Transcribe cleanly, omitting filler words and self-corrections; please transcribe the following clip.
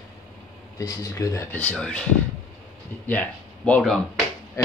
This is a good episode. Yeah, well done.